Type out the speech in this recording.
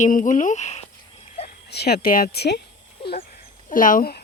ডিমগুলো সাথে আছে লাউ।